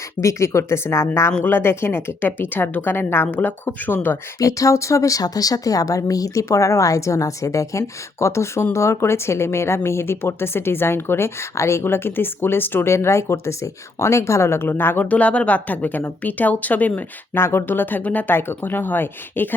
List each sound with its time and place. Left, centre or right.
0.2 s a woman's voice: left
4.4 s a woman's voice: left
17.3 s speech: left